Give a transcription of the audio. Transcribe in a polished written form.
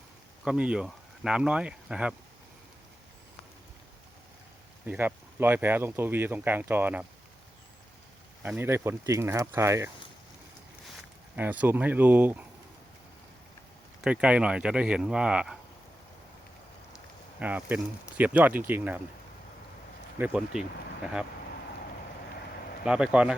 ก็มีอยู่หนามน้อยนะครับ นี่ครับรอยแผลตรงตัววีตรงกลางจอนะครับ อันนี้ได้ผลจริงนะครับถ่าย ซูมให้ดู ใกล้ๆหน่อยจะได้เห็นว่า เป็นเสียบยอดจริงๆนะครับ ได้ผลจริงนะครับ ลาไปก่อนนะ